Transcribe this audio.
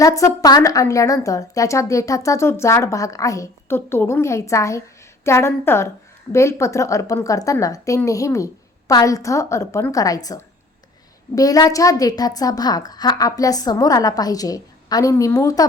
बेलाचं पान आणल्यानंतर त्याच्या देठाचा जो जाड भाग आहे तो तोडून घ्यायचा आहे. त्यानंतर बेलपत्र अर्पण करताना ते नेहमी पालथं अर्पण करायचं. बेलाच्या देठाचा भाग हा आपल्या समोर आला पाहिजे आणि निमुळता.